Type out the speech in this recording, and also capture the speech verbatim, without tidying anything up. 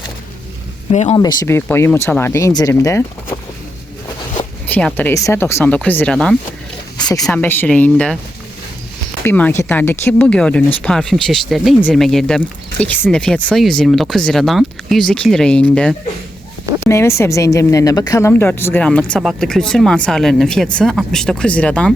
Ve on beşli büyük boy yumurtalar da indirimde. Fiyatları ise doksan dokuz liradan seksen beş liraya indi. Bir marketlerdeki bu gördüğünüz parfüm çeşitleri de indirime girdi. İkisinin de fiyatı yüz yirmi dokuz liradan yüz iki liraya indi. Meyve sebze indirimlerine bakalım. dört yüz gramlık tabaklı kültür mantarlarının fiyatı altmış dokuz liradan